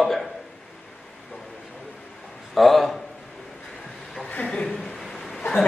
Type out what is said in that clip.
آه.